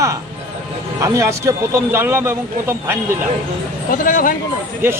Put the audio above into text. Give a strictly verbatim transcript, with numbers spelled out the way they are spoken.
আমি আজকে প্রথম জানলাম এবং প্রথম ফাইন দিলাম। কত টাকা ফাইন করলেন? দেড়শো।